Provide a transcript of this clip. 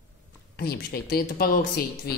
Ні, почекай, тепер Олексій твій.